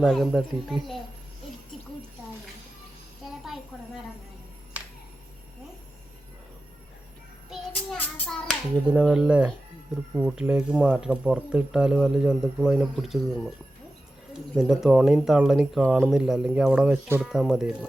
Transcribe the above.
നഖം തട്ടിയിട്ട്. ഇതിനെ വല്ല ഒരു കൂട്ടിലേക്ക് മാറ്റണം. പുറത്തിട്ടാൽ വല്ല ജന്തുക്കളും അതിനെ പിടിച്ച് തിന്നും. ഇതിന്റെ തുണയും തള്ളനും കാണുന്നില്ല, അല്ലെങ്കിൽ അവിടെ വെച്ച് കൊടുത്താൽ മതിയായിരുന്നു.